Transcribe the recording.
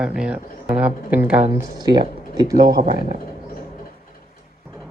แบบนี้นะครับ เป็นการเสียบติดโล่เข้าไปนะครับ